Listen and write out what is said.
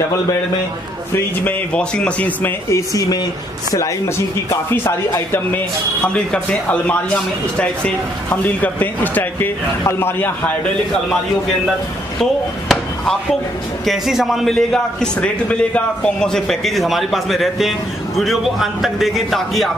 Double bed में, fridge में, washing machines में, एसी में, सिलाई मशीन की काफ़ी सारी आइटम में हम डील करते हैं। अलमारियाँ में इस टाइप से हम डील करते हैं, इस टाइप के अलमारियाँ, हाइड्रोलिक अलमारियों के अंदर। तो आपको कैसे सामान मिलेगा, किस रेट मिलेगा, कौन कौन से पैकेजेस हमारे पास में रहते हैं, वीडियो को अंत तक देखें ताकि आप।